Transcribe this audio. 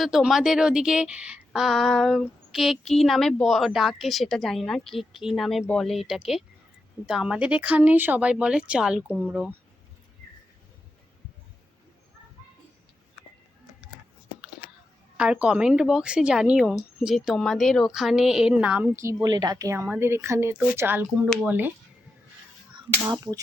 তো তোমাদের ওদিকে কে কী নামে ডাকে সেটা জানি না, কে কী নামে বলে এটাকে, তো আমাদের এখানে সবাই বলে চাল কুমড়ো। আর কমেন্ট বক্সে জানিও যে তোমাদের ওখানে এর নাম কি বলে ডাকে। আমাদের এখানে তো চাল কুমড়ো বলে। বা।